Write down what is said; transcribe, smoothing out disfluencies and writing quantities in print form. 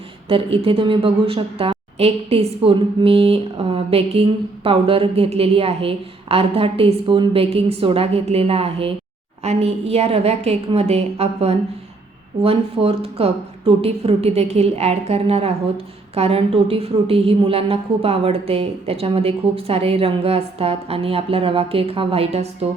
तर इथे तुम्ही बघू शकता, 1 टीस्पून मी बेकिंग पावडर घेतलेली आहे, अर्धा टीस्पून बेकिंग सोडा घेतलेला आहे आणि या रव्या केकमध्ये आपण 1/4 कप टुटी फ्रुटी देखील ॲड करणार आहोत, कारण टुटी फ्रुटी ही मुलांना खूप आवडते. त्याच्यामध्ये खूप सारे रंग असतात आणि आपला रवा केक हा व्हाईट असतो.